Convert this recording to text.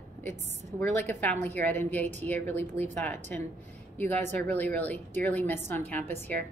We're like a family here at NVIT. I really believe that. And you guys are really, really dearly missed on campus here.